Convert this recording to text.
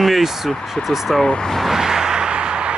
Miejscu się to stało.